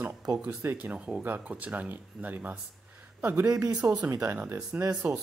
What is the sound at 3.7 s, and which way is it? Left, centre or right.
Speech, centre.